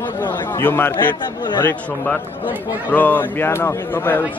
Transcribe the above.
यो मार्केट हरेक सोमबार र बिहान तपाईहरु।